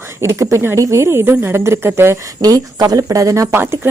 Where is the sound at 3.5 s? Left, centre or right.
Right.